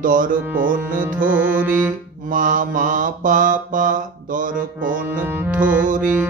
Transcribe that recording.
দর্পণ ধরে মা মা পাপা দর্পণ ধরে।